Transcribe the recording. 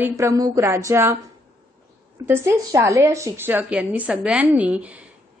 प्रमुख राजा तसेच शालेय शिक्षक यांनी सगळ्यांनी.